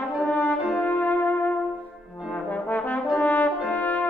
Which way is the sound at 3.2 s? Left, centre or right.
Left.